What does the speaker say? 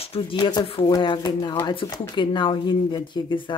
Studiere vorher genau, also guck genau hin, wird hier gesagt.